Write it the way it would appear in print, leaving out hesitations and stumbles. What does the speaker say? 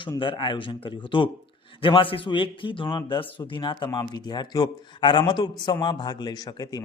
સુંદર આયોજન કર્યું હતું, જેમાં શિશુ 1થી ધોરણ 10 સુધીના તમામ વિદ્યાર્થીઓ આ રમત ઉત્સવમાં ભાગ લઈ શકે તે.